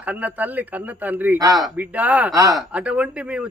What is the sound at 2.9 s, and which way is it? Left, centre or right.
Speech, right.